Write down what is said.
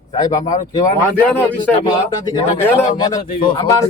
સાહેબ, અમારું કહેવાનું વાંધિયાના વિષયમાં અમારું.